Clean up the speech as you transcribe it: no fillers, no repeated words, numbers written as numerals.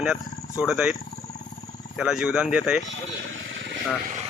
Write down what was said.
पाण्यात सोडत आहेत, त्याला जीवदान देत आहे. हां.